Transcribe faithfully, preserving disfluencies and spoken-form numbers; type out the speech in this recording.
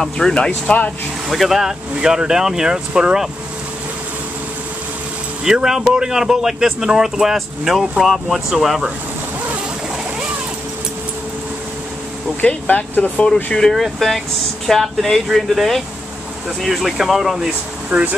Come through, nice touch. Look at that. We got her down here. Let's put her up. Year-round boating on a boat like this in the Northwest, no problem whatsoever. Okay, back to the photo shoot area. Thanks, Captain Adrian, today. Doesn't usually come out on these cruises.